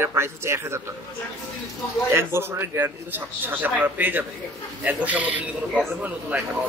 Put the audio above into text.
Price হচ্ছে 1000 টাকা। এক বছরের গ্যারান্টি কিন্তু সাথে আপনারা পেয়ে যাবেন। এক বছরের মধ্যে যদি কোনো প্রবলেম হয়, নতুন একটা।